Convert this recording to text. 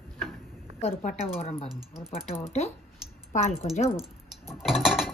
ஒரு பட்டை ஓரம் பாருங்க, ஒரு பட்டை போட்டு பால் கொஞ்சம்.